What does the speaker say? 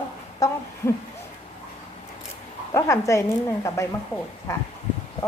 ต้องทำใจนิดนึงกับใบมะกรูดค่ะ